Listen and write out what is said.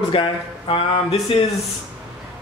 Guy. This is